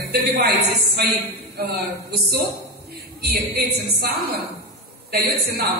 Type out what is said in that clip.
Добиваетесь своих высот и этим самым даете нам.